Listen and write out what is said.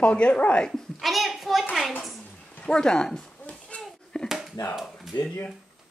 Paul, get it right. I did it 4 times. 4 times. Okay. Now, did you?